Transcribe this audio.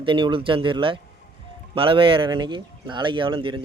தண்ணி விழுந்துச்சான்னு தெரில. மழை பெய்யற அன்னைக்கு நாளைக்கு எவ்வளோன்னு தெரிஞ்சு.